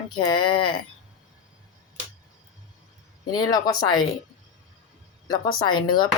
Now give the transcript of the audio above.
แค ทีนี้เราก็ใส่เนื้อไป